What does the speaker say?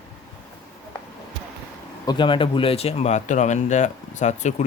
ওকে, আমার একটা ভুল হয়েছে, 72 হবে না, 720।